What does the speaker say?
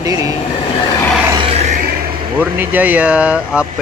Mandiri Murni Jaya AP.